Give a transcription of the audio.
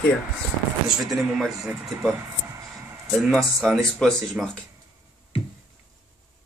Hein. Je vais donner mon max, vous inquiétez pas. Demain, ce sera un exploit si je marque.